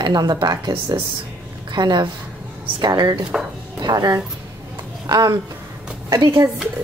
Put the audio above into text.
And on the back is this kind of scattered pattern. Because